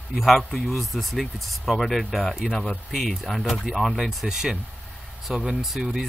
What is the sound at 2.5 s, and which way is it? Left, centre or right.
Speech, centre.